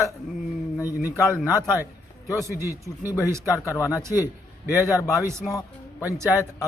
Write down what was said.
નિકાલ ના થાય ત્યાં સુધી ચૂંટણી બહિષ્કાર કરવાના છીએ. 2022માં પંચાયત.